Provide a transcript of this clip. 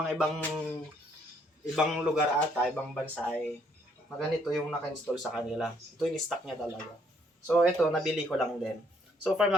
Ibang lugar ata, ibang bansa ay maganito yung naka-install sa kanila. Ito yung stock niya talaga. So ito, nabili ko lang din. So far.